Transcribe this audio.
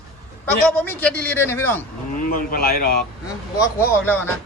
ปลาคอบ่มีเกล็ดดีๆเด้อนี่พี่น้อง มันปลาไหลดอก บ่ขัวออกแล้วนะ